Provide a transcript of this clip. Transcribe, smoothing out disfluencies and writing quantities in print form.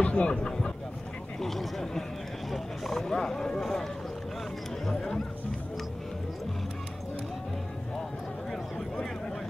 Slow.